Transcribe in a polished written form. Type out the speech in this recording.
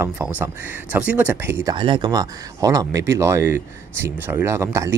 放心。頭先嗰隻皮帶呢，咁啊可能未必攞去潛水啦，咁但係呢。